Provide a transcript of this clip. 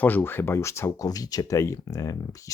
Chyba już całkowicie tej